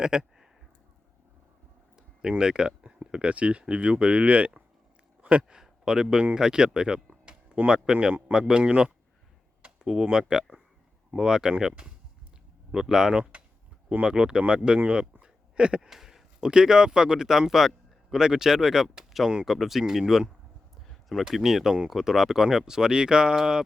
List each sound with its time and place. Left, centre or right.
0.0 s speech: centre
2.0 s speech: centre
12.7 s speech: centre
15.2 s a sound: centre
15.9 s speech: centre